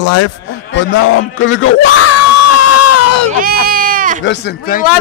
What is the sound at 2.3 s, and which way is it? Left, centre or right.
Crowd, left.